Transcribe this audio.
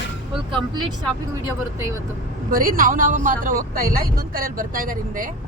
Full complete shopping video ಬರುತ್ತೆ ಇವತ್ತು. ಬರೀ ನಾವು ಮಾತ್ರ ಹೋಗ್ತಾ ಇಲ್ಲ, ಇನ್ನೊಂದ್ ಕಡೆಯಲ್ಲಿ ಬರ್ತಾ ಇದಾರೆ ಹಿಂದೆ.